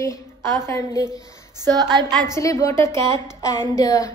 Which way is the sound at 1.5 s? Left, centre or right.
Centre.